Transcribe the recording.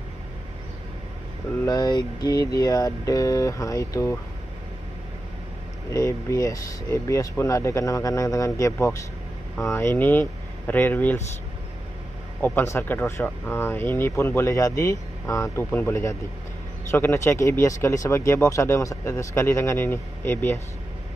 Lagi dia ada, ha, itu ABS. ABS pun ada kena-kena dengan gearbox. Ha, ini rear wheels open circuit or short. Ha, ini pun boleh jadi, ha, tu pun boleh jadi. So kena check ABS sekali sebab gearbox ada sekali dengan ini ABS.